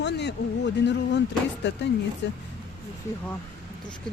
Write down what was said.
Ого, один рулон 300, та ні, це фіга. Трошки.